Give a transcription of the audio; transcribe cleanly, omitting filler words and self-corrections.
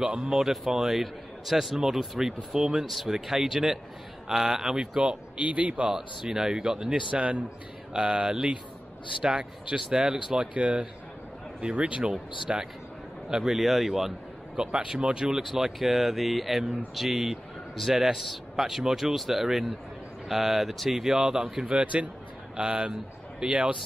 Got a modified Tesla Model 3 Performance with a cage in it, and we've got EV parts. You know, we've got the Nissan Leaf stack just there, looks like the original stack, a really early one. Got battery module, looks like the MG ZS battery modules that are in the TVR that I'm converting. But yeah, I was